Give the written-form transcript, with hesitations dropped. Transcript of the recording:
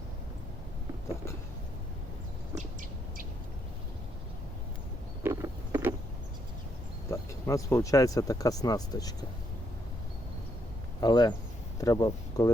Так. Так, у нас виходить така снасточка. Але треба, коли